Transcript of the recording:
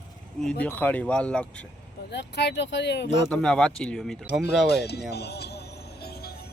એ દેખાડી વાર લાગશે. રખાય તો ખરી હવે. જો તમે આ વાંચી લ્યો મિત્રો, સંભળાવાય જ નહીં આમાં.